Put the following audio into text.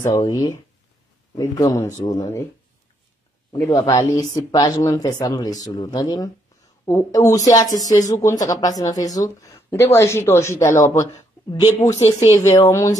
Sa w ye? Met granmoun sou ou tande. M gen dwa pale, se paj mwen m fè sa m vle sou li, w tande m? Ou se atis Facebook, ou konn sa k ap pase nan Facebook? M te kwè chita w chita la w ap, depi w se favè yon moun.